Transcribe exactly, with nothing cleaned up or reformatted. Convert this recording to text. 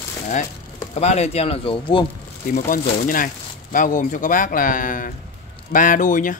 Đấy, các bác lên cho em là rổ vuông. Thì một con rổ như này bao gồm cho các bác là ba đôi nhá.